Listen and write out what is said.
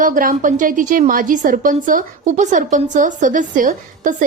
ग्रामपंचायतीचे माजी सरपंच, उपसरपंच, सदस्य तसेच.